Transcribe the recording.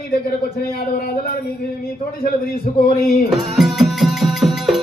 దగ్గరకు వచ్చిన యాదవరాజుల మీతోటి సెలవు తీసుకొని.